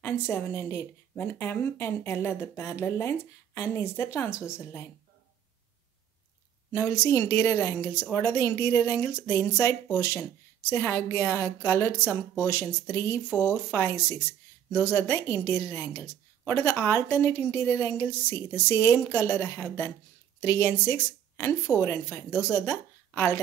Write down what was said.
and 7 and 8. When M and L are the parallel lines, N is the transversal line. Now we'll see interior angles. What are the interior angles? The inside portion. So I have colored some portions 3, 4, 5, 6. Those are the interior angles. What are the alternate interior angles? See, the same color I have done. 3 and 6 and 4 and 5. Those are the alternate.